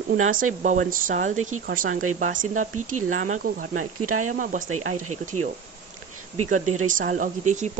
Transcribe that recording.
1952 सालदेखि खरसाङकै बासिन्दा पीटी लामाको घरमा किरायामा बस्दै आइरहेको थियो। विगत धेरै साल अघिदेखि।